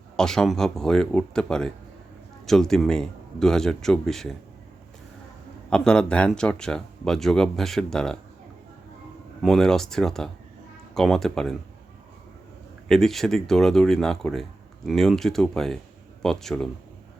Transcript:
অসম্ভব হয়ে উঠতে পারে চলতি মে 2024-এ। আপনারা ধ্যান চর্চা বা যোগাভ্যাসের দ্বারা মনের অস্থিরতা কমাতে পারেন। এদিক সেদিক দৌড়াদৌড়ি না করে নিয়ন্ত্রিত উপায়ে পথ চলুন।